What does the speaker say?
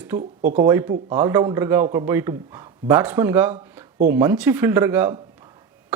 ఒకవైపు ఆల్రౌండర్గా, ఒకవైపు బ్యాట్స్మెన్గా, ఓ మంచి ఫీల్డర్గా.